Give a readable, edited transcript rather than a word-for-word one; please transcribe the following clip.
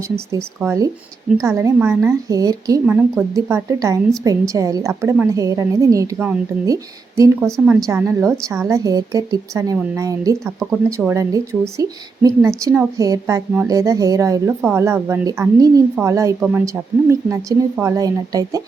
తీసుకోవాలి. ఇంకా అలానే మన హెయిర్కి మనం కొద్దిపాటు టైం స్పెండ్ చేయాలి. అప్పుడే మన హెయిర్ అనేది నీట్గా ఉంటుంది. దీనికోసం మన ఛానల్లో చాలా hair care tips అనేవి ఉన్నాయండి. తప్పకుండా చూడండి. చూసి మీకు నచ్చిన ఒక హెయిర్ ప్యాక్నో లేదా హెయిర్ ఆయిల్లో ఫాలో అవ్వండి. అన్నీ నేను ఫాలో అయిపోమని చెప్పను. మీకు నచ్చినవి ఫాలో అయినట్టయితే.